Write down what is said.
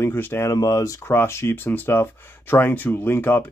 Relinquished Animas, Cross Sheeps and stuff, trying to link up.